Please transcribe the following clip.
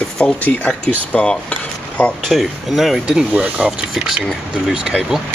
The faulty AcuSpark part 2. And no, it didn't work after fixing the loose cable.